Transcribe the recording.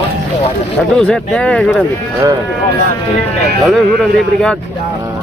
Tá 200, né, Jurandir? É. Valeu, Jurandir, obrigado.